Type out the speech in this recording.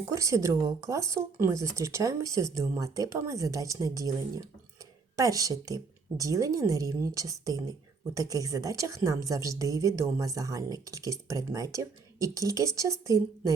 У курсі другого класу ми зустрічаємося з двома типами задач на ділення. Перший тип – ділення на рівні частини. У таких задачах нам завжди відома загальна кількість предметів і кількість частин, на